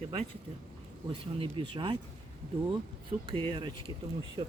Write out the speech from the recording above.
Бачите, ось вони біжать до цукерочки, тому що